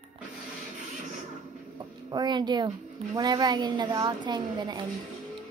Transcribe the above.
What we're gonna do, whenever I get another octane, I'm gonna end.